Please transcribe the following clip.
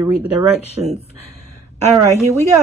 Read the directions. All right, here we go.